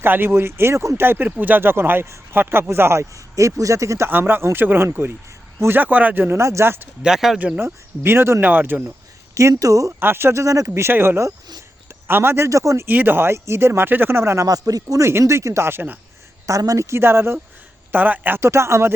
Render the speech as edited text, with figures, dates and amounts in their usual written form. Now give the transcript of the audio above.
কালী বলি, এইরকম টাইপের পূজা যখন হয়, ফটকা পূজা হয়, এই পূজাতে কিন্তু আমরা অংশগ্রহণ করি। পূজা করার জন্য না, জাস্ট দেখার জন্য, বিনোদন নেওয়ার জন্য। কিন্তু আশ্চর্যজনক বিষয় হলো, আমাদের যখন ঈদ হয়, ঈদের মাঠে যখন আমরা নামাজ পড়ি, কোনো হিন্দুই কিন্তু আসে না। তার মানে কি দাঁড়ালো? তারা এতটা আমাদের।